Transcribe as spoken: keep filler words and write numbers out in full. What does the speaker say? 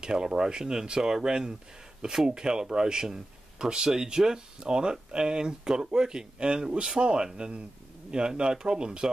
Calibration, and so I ran the full calibration procedure on it and got it working, and it was fine, and you know, no problem. So.